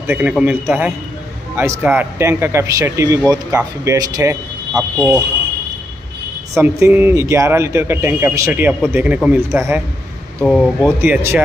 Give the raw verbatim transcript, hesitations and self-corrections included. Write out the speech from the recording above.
देखने को मिलता है। और इसका टैंक का कैपेसिटी भी बहुत काफ़ी बेस्ट है, आपको समथिंग ग्यारह लीटर का टैंक कैपेसिटी आपको देखने को मिलता है। तो बहुत ही अच्छा।